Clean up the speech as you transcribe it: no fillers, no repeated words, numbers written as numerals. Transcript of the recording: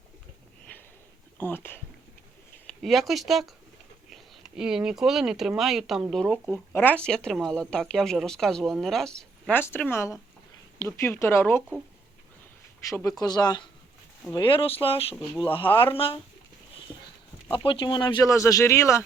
От. Якось так. І ніколи не тримаю там до року. Раз я тримала, так, я вже розказувала не раз. Раз тримала до 1,5 року, щоб коза виросла, щоб була гарна. А потім вона взяла, зажиріла.